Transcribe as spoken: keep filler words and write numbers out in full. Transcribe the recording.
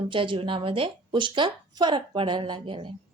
तुमच्या जीवनामध्ये पुष्कळ फरक पडायला लागेल.